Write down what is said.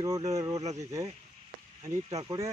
रोडला तिथे आणि टाकोडे.